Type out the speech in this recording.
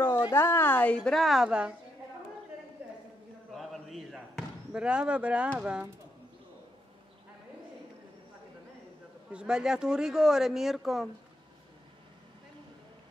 Dai, brava. Brava Luisa. Brava, brava. Hai sbagliato un rigore, Mirko.